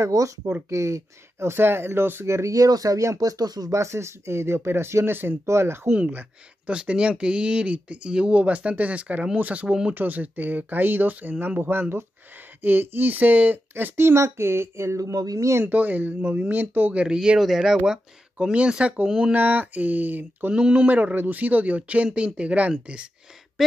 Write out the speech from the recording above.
Porque, o sea, los guerrilleros se habían puesto sus bases de operaciones en toda la jungla. Entonces tenían que ir y hubo bastantes escaramuzas, hubo muchos caídos en ambos bandos. Y se estima que el movimiento guerrillero de Aragua comienza con un número reducido de 80 integrantes.